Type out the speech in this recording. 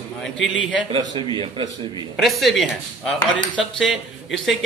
Entry ली है। Press से भी है, प्रेस से भी है, प्रेस से भी हैं। और इन सब से इससे।